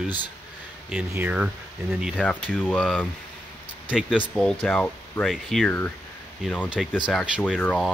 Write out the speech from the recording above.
In here, and then you'd have to take this bolt out right here, you know, and take this actuator off.